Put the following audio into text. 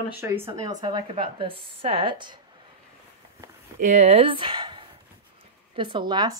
Want to show you something else I like about this set is this elastic.